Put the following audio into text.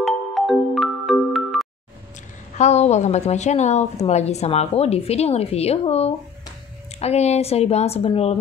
Halo, welcome back to my channel. Ketemu lagi sama aku di video nge-review. Oke, sorry banget sebelumnya.